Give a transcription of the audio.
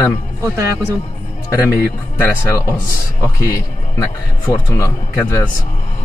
Nem. Ott találkozunk. Reméljük, te leszel az, akinek Fortuna kedvez.